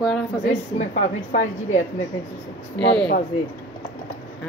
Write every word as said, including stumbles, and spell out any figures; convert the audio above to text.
Agora ela vai fazer assim. Como é que fala? A gente faz direto, né? Que a gente é acostumado É. a fazer.